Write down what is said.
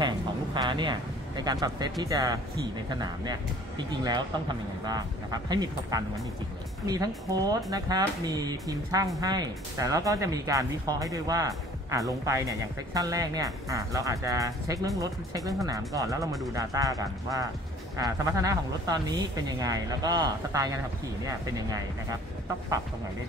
ข่งของลูกค้าเนี่ยในการปรับเซตที่จะขี่ในสนามเนี่ยจริงๆแล้วต้องทำยังไงบ้างนะครับให้มีประสบการณ์ตรงนั้นจริงๆเลย มีทั้งโค้ชนะครับมีทีมช่างให้ แต่เราก็จะมีการวิเคราะห์ให้ด้วยว่าลงไปเนี่ยอย่าง session แรกเนี่ยเราอาจจะเช็คเรื่องรถเช็คเรื่องสนามก่อนแล้วเรามาดู Data กันว่า สมรรถนะของรถตอนนี้เป็นยังไง แล้วก็สไตล์การขับขี่เนี่ยเป็นยังไงนะครับต้องปรับตรงไหนได้